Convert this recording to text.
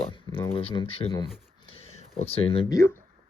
Належним чином оцей набір.